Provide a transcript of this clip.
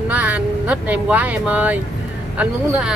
Nói anh thích em quá em ơi, anh muốn.